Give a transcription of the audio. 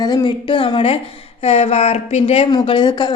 മിട്ടു നമ്മുടെ വാർപ്പിന്റെ മുകളിൽ.